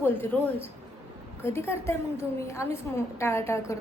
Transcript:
बोलते रोज. कधी करताय मग तुम्ही? आम्हीच मग टाळाटाळ करतो.